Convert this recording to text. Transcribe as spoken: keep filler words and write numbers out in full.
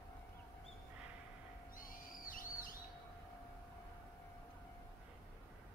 (no speech)